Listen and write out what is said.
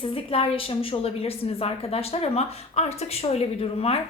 Sessizlikler yaşamış olabilirsiniz arkadaşlar ama artık şöyle bir durum var.